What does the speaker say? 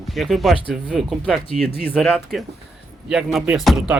Як ви бачите, в комплекті є дві зарядки, як на бистро, так.